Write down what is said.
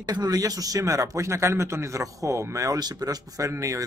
Η τεχνολογία στο σήμερα που έχει να κάνει με τον υδροχόο, με όλες τις επιρροές που φέρνει ο